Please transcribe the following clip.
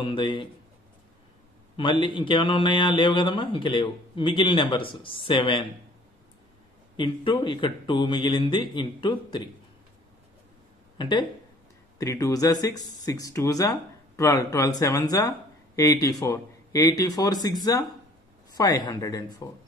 ఉంది. మళ్ళీ ఇంకేమైనా ఉన్నాయా? లేవు కదమ్మా, ఇంక లేవు. మిగిలిన నెంబర్స్ 7 ఇంటూ ఇక్కడ 2 మిగిలింది ఇంటూ 3 అంటే 3 2 జా 6, 6 2 జా 12, 12 7 జా 84, 84 6 జా 504.